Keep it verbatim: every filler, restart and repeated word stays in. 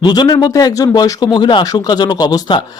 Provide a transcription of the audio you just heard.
দুজনের মধ্যে একজন বয়স্ক মহিলা আশঙ্কাজনক অবস্থা।